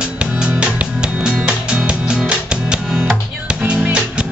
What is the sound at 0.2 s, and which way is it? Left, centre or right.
Music, centre.